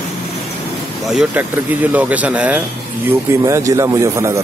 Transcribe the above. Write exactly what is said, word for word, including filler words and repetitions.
भाइयों ट्रैक्टर की जो लोकेशन है यूपी में, जिला मुजफ्फरनगर।